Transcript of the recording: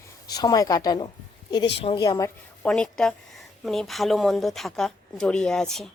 সময় কাটানো। এদের সঙ্গে আমার অনেকটা মানে ভালো মন্দ থাকা জড়িয়ে আছে।